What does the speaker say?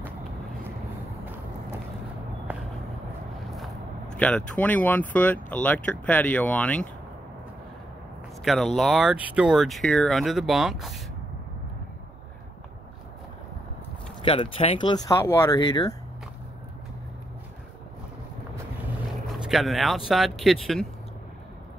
It's got a 21-foot electric patio awning. It's got a large storage here under the bunks. It's got a tankless hot water heater. It's got an outside kitchen.